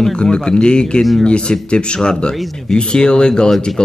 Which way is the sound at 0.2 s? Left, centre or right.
Left.